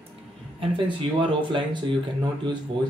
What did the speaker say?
And friends, you are offline, so you cannot use voice.